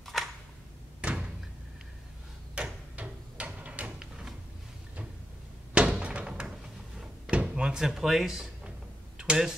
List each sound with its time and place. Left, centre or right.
0.0 s a sound: centre
1.0 s door: centre
2.5 s a sound: right
5.8 s door: right
7.0 s drawer open or close: right
9.2 s speech: centre